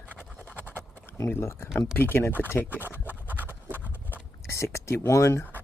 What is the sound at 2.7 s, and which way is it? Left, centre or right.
Scratch, right.